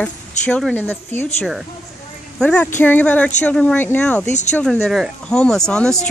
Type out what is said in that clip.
Children in the future. What about caring about our children right now? These children that are homeless on the street.